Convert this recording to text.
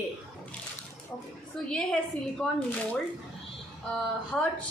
Okay, सो ये है silicone mould, heart.